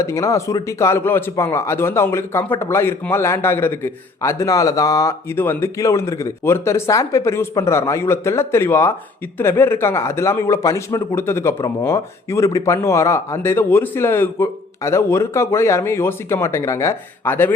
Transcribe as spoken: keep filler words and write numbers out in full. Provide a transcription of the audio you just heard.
பார்த்தீங்கன்னா சுருட்டி காலுக்குள்ள வச்சுப்பாங்களாம். அது வந்து அவங்களுக்கு கம்ஃபர்டபுளாக இருக்குமா லேண்ட் ஆகுறதுக்கு. அதனால தான் இது வந்து கீழே விழுந்திருக்குது. ஒருத்தர் sand paper use பண்றாருன்னா இவ்வளோ தெள்ள தெளிவா இத்தனை பேர் இருக்காங்க, அது இல்லாமல் இவ்வளோ பனிஷ்மெண்ட் கொடுத்ததுக்கு அப்புறமும் இவர் இப்படி பண்ணுவாரா? அந்த இதை ஒரு சில கு- அதாவது ஒருக்கா கூட யாருமே யோசிக்க மாட்டேங்கிறாங்க. அதை விட.